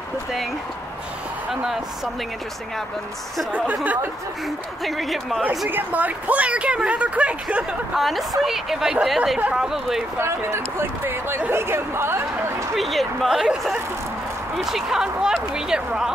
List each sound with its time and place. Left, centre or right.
1.5 s speech: centre
4.8 s speech: centre
5.7 s speech: right
7.9 s speech: centre
10.1 s speech: right
12.7 s speech: centre